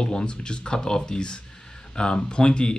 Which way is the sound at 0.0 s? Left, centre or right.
Left.